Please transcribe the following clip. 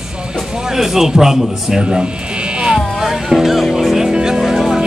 There's a little problem with the snare drum.